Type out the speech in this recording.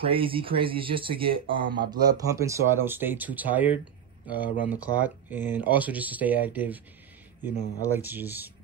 Crazy, crazy. It's just to get my blood pumping so I don't stay too tired around the clock, and also just to stay active. You know, I like to just